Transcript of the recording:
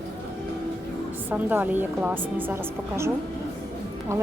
Сандалі є класні, зараз покажу. Але